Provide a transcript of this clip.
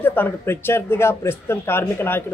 తనకు ప్రత్యర్థిగా ప్రస్తుతం కార్మిక నాయకుడు.